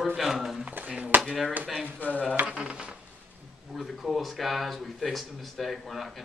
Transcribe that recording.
We're done and we get everything put up. We're the coolest guys. We fixed the mistake. We're not going